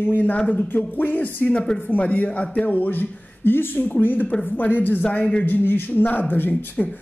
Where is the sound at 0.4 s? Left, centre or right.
Left.